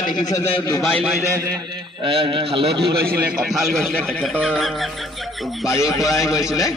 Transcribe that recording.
দেখিছে যে ডুবাইলৈ যে হালধি গৈছিলে, কঁঠাল গৈছিলে, তেখেতৰ বাৰীৰ পৰাই গৈছিলে।